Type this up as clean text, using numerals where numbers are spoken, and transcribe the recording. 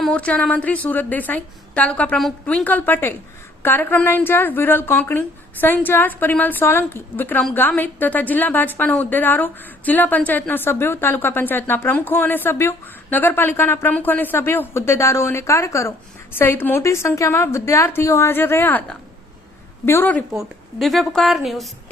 મોરચાના મંત્રી સુરત દેસાઈ, તાલુકા પ્રમુખ ટ્વિંકલ પટેલ, કાર્યક્રમના ઇન્ચાર્જ વિરલ કોંકણી, સહ ઇન્ચાર્જ પરિમલ સોલંકી, વિક્રમ ગામિત તથા જિલ્લા ભાજપાના હોદ્દેદારો, જિલ્લા પંચાયતના સભ્યો, તાલુકા પંચાયતના પ્રમુખો અને સભ્યો, નગરપાલિકાના પ્રમુખો અને સભ્યો, હોદ્દેદારો અને કાર્યકરો સહિત મોટી સંખ્યામાં વિદ્યાર્થીઓ હાજર રહ્યા હતા. બ્યુરો રિપોર્ટ, દિવ્ય પુકાર ન્યૂઝ.